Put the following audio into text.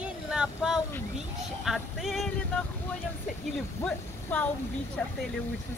На Palm Beach отеле находимся, или в Palm Beach отеле, лучше.